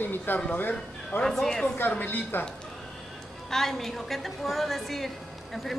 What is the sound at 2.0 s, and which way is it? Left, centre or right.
Speech, left.